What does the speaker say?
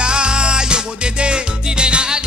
Yu o go dede. Tide na a